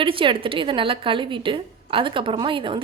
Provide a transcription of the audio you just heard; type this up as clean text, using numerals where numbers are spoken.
பிடிச்சு எடுத்துகிட்டு இதை நல்லா கழுவிட்டு அதுக்கப்புறமா இதை வந்து